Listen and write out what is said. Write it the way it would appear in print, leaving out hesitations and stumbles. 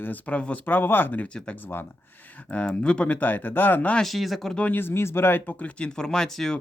Справа вагнерівців так звана. Ви пам'ятаєте, да? Наші і закордонні ЗМІ збирають по крихті інформацію.